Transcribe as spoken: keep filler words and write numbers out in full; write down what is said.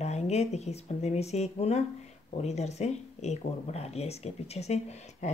बढ़ाएंगे। देखिए इस फंदे में से एक बुना और इधर से एक और बढ़ा लिया इसके पीछे से।